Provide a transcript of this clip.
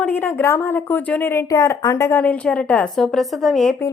మునిగిన గ్రామాలకు జూనియర్ ఎన్టీఆర్ అండగా నిలిచారట. సో ప్రస్తుతం ఏపీలో.